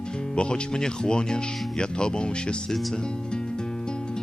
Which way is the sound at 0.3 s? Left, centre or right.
Left.